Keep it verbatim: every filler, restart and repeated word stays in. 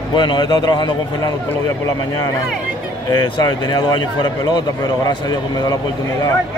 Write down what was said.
Bueno, he estado trabajando con Fernando todos los días por la mañana. Eh, ¿sabes? Tenía dos años fuera de pelota, pero gracias a Dios que me dio la oportunidad.